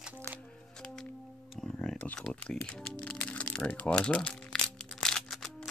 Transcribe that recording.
Alright, let's go with the Rayquaza.